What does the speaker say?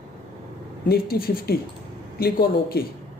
Nifty 50, click on OK.